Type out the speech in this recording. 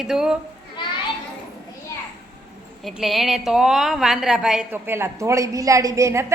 કીધું? એટલે એણે તો વાંદરાભાઈ તો પેલા ધોળી બિલાડી બેન હતા.